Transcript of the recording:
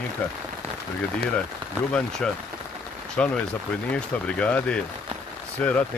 Brigadira Ljubanića, članove zapovjedništva brigade, sve ratne.